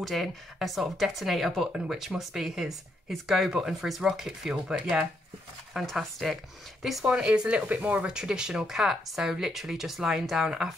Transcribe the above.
A sort of detonator button, which must be his go button for his rocket fuel. But yeah, fantastic. This one is a little bit more of a traditional cat, so literally just lying down.